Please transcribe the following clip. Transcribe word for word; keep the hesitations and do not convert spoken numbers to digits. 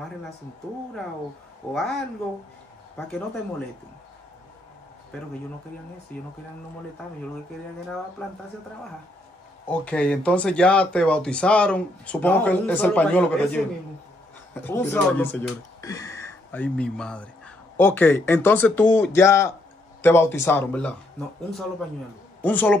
La cintura o, o algo, para que no te molesten. Pero que ellos no querían eso, ellos no querían no molestarme, ellos lo que querían era plantarse a trabajar. Ok, entonces ya te bautizaron. Supongo que No, un solo es el pañuelo que te lleva. Mismo. Un solo. Allí, señores. Ay, mi madre. Ok, entonces tú ya te bautizaron, ¿verdad? No, un solo pañuelo. Un solo.